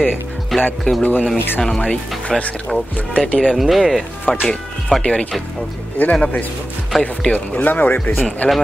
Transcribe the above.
Block blue இந்த mix ஆன மாதிரி கலர்ஸ் இருக்குது. ஓகே. 30லேருந்து 40 வரைக்கும் இருக்குது. ஓகே. இதில் என்ன ப்ரைஸ் ப்ரோ? 550 வரும். எல்லாமே ஒரே ப்ரைஸ். எல்லாமே.